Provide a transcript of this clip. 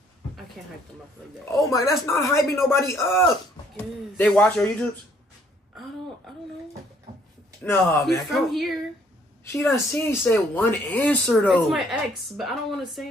I can't hype them up like that. Oh my, that's not hyping nobody up. Yes. They watch your YouTubes? I don't know. No, man. He's from here. She done seen said one answer though. It's my ex, but I don't want to say.